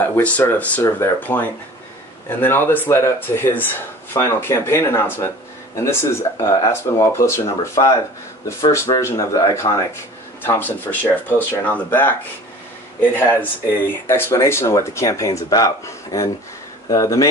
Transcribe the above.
Which sort of served their point. And then all this led up to his final campaign announcement. And this is Aspenwall poster number 5, the first version of the iconic Thompson for Sheriff poster. And on the back, it has a explanation of what the campaign's about. And the main